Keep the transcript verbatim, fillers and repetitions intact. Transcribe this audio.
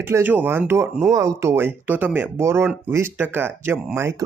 એટલે જો વાંધો ન આવતો હોય તો તમે બોરોન વીસ ટકા જે માઇક્રો.